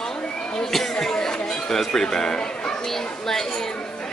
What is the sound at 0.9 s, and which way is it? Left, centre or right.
Music, centre.